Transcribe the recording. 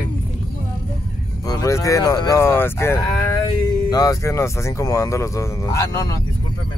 Pues es que no, es que. Ay. No, es que nos estás incomodando los dos, entonces. Ah, no, discúlpeme.